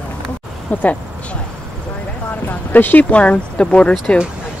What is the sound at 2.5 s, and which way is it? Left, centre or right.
Speech, left.